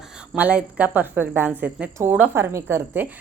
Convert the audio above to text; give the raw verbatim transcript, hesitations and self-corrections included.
मला इतका perfect dance येत नाही, थोडंफार मी करते.